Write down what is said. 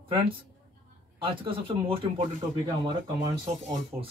Friends, आज का सबसे most important topic है हमारा commands of all force.